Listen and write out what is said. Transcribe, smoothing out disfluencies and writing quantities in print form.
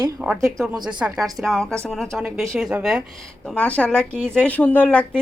অর্ধেক তরমুজের সার কাটছিলাম, আমার কাছে মনে হচ্ছে অনেক বেশি হয়ে যাবে। তো মাশাআল্লাহ কি যে সুন্দর লাগতেছে।